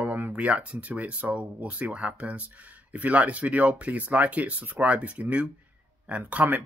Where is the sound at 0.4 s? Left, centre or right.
Right.